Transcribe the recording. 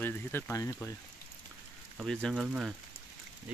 बजेदेखि त पानी नै पऱ्यो। अब यो जङ्गलमा।